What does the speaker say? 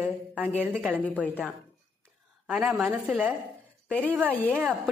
அங்கிருந்து கிளம்பி போயிட்டான். ஆனா மனசுல பெரியவா ஏன் அப்படி